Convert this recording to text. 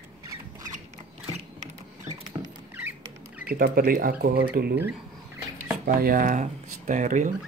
Kita beri alkohol dulu supaya steril.